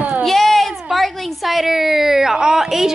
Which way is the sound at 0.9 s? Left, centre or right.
Centre.